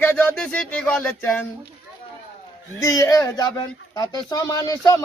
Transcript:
যদি সিটি গলেছেন দিয়ে যাবেন, তাতে সমান সমান।